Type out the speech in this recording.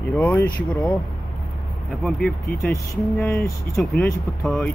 이런 식으로 F-150 2010년, 2009년식부터.